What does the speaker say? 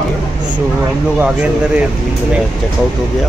सो हम लोग आ गए अंदर एयरपोर्ट में, चेकआउट हो गया।